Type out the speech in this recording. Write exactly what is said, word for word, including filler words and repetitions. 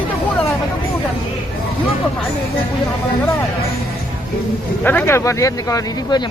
จะพูดอะไรมันก็พูดกันคิดว่ากฎหมายอยู่ในมือคุณจะทำอะไรก็ได้ แล้วถ้าเกิดวันนี้ในกรณีที่เพื่อนยัง